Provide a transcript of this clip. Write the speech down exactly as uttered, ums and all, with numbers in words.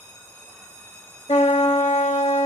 (no speech)